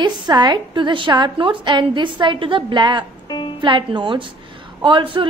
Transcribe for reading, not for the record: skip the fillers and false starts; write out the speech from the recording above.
This side to the sharp notes and this side to the black flat notes. Also